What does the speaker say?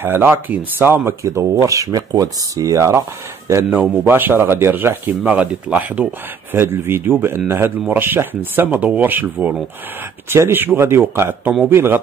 الحالة كينسى ما كيدورش مقود السيارة، لأنه مباشرة غادي يرجع كما غادي تلاحظوا في هذا الفيديو بان هذا المرشح نسى ما دورش ال volant. بالتالي شنو غادي يوقع؟ الطوموبيل.